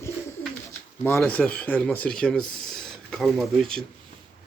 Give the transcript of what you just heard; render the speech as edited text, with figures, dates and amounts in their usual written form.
Maalesef elma sirkemiz kalmadığı için.